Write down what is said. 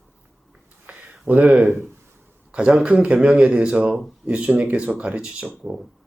오늘 가장 큰 계명에 대해서 예수님께서 가르치셨고,